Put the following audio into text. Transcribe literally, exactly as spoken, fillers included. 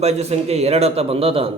ಅವಿಭಾಜ್ಯ ಸಂಖ್ಯೆ ಎರಡತ್ತ ಬಂದದ.